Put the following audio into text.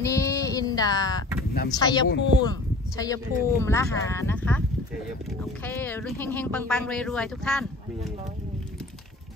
นี่ in the ชัยภูมิ ชัยภูมิละหารนะคะ โอเคเฮงๆ ปังๆ รวยๆ ทุกท่าน มี